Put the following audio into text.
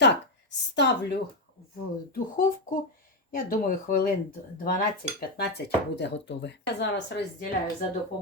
Так, ставлю в духовку. Я думаю, хвилин 12-15 буде готове. Я зараз розділяю за допомогою.